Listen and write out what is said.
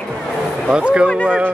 Let's go.